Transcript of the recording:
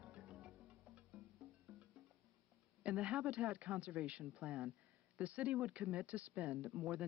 In the Habitat Conservation Plan, the city would commit to spend more than